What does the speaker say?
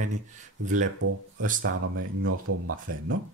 Βλέπω, αισθάνομαι, νιώθω, μαθαίνω.